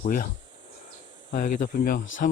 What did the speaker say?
고요. 여기도 분명.